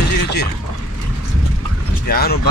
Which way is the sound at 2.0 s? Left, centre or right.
Left.